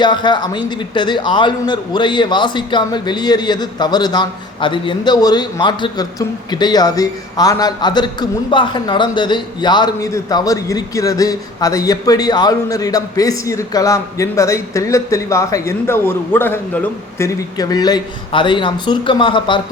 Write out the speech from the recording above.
அமைந்துவிட்டது. ஆளுநர் உரையை வாசிக்காமல் வெளியேறியது தவறுதான், அதில் எந்த ஒரு மாற்று கருத்தும் கிடையாது. ஆனால் அதற்கு முன்பாக நடந்தது, யார் மீது தவறு இருக்கிறது, அதை எப்படி ஆளுநரிடம் பேசியிருக்கலாம் என்பதை தெள்ளத் தெளிவாக எந்த ஒரு ஊடகங்களும் தெரிவிக்கவில்லை. அதை நாம் சுருக்கமாக பார்க்கும்.